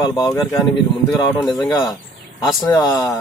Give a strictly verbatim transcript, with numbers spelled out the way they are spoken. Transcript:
వాళ్ళ బావగారు కానీ వీళ్ళు ముందుకు రావడం నిజంగా హర్ష.